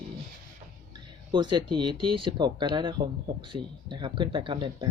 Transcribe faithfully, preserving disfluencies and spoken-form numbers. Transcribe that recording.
ปู่เศรษฐีที่ สิบหก กรกฎาคม หกสี่ นะครับ ขึ้นแปดค่ำเดือนแปด